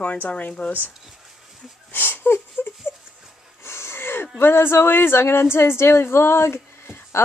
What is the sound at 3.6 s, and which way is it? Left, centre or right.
Wheeze, left.